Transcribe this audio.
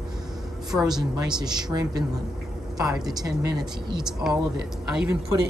Frozen mysis shrimp in like 5 to 10 minutes. He eats all of it. I even put it